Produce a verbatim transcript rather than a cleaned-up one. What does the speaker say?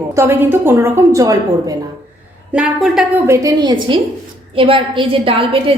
তবে কিন্তু কোনো রকম জল পড়বে না। নারকোলটাকেও বেটে নিয়েছি। এবার এই যে ডাল বেটে।